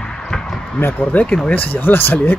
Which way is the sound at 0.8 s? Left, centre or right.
Left.